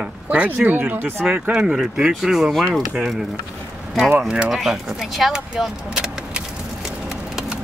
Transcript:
Катюндель, ты своей камерой перекрыла мою камеру. Так, ну ладно, я вот так вот. Сначала пленку.